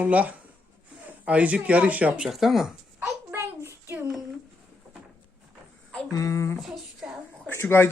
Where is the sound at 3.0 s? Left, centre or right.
Right.